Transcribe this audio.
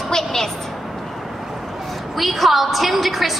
Witness. We call Tim DeChristopher.